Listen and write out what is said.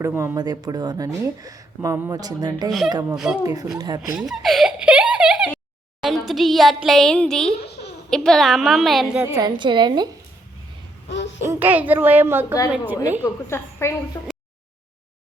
మా అమ్మది ఎప్పుడు అనని. మా అమ్మ వచ్చిందంటే ఇంకా మా పప్పి ఫుల్ హ్యాపీ. 3 అట్లా అయింది. ఇప్పుడు అమ్మమ్మ ఏం చేస్తాను చూడండి. ఇంకా ఇద్దరు పోయే మొక్కం వచ్చింది. కూర్చో, పైన కూర్చో.